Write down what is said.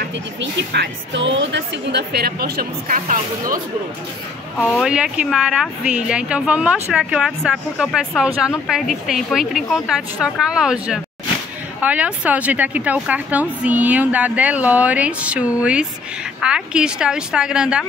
Partir de 20 pares. Toda segunda-feira postamos catálogo nos grupos. Olha que maravilha. Então vamos mostrar aqui o WhatsApp, porque o pessoal já não perde tempo. Entre em contato e estoca a loja. Olha só, gente, aqui tá o cartãozinho da Deloren Shoes. Aqui está o Instagram da